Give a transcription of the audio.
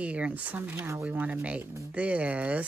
Here, and somehow we want to make this.